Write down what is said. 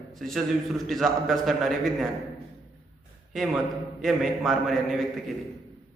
सजीवसृष्टीचा अभ्यास करणारे विज्ञान, हे मत M. A. Marmar यांनी व्यक्त केले.